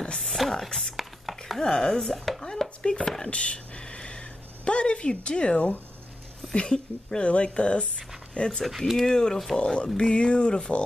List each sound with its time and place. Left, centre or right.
0.2 s a sound: centre
1.6 s speech: centre
2.1 s chopping: centre
2.4 s speech: centre
3.3 s a sound: left
6.5 s speech: left
8.4 s speech: centre
8.6 s speech: centre
9.6 s speech: left